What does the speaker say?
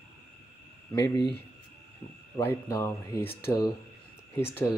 Maybe right now he's still